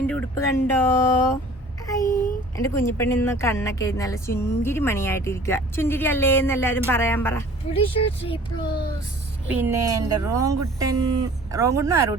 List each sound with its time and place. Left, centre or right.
0.1 s speech: centre
9.5 s speech: centre